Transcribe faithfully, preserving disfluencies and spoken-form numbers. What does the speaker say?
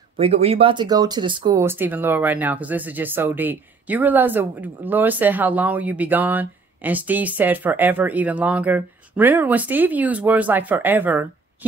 We we about to go to the school, Stephen Lord, right now, because this is just so deep. Do you realize the Lord said, how long will you be gone? And Steve said forever, even longer. Remember, when Steve used words like forever, he